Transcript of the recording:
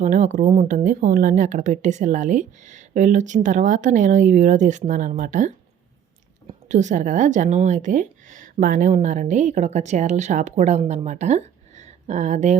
ఒక రూమ్ ఉంటుంది. ఫోన్లన్నీ అక్కడ పెట్టేసి వెళ్ళాలి. వెళ్ళొచ్చిన తర్వాత నేను ఈ వీడియో తీస్తున్నాను అనమాట. చూసారు కదా, జనం అయితే బాగానే ఉన్నారండి. ఇక్కడ ఒక చీరల షాప్ కూడా ఉందన్నమాట. అదే.